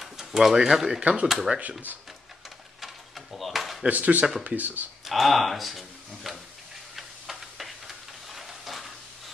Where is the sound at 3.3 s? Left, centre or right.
Centre.